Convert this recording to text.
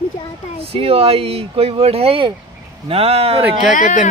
COIE कोई word है ये? ना। अरे क्या कहते हैं?